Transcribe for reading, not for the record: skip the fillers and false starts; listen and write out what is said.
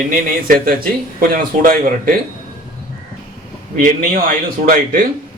எண்ணெய் நெய்யும் சேர்த்தாச்சு. கொஞ்சம் சூடாகி வரட்டு. எண்ணெயும் ஆயிலும் சூடாகிட்டு.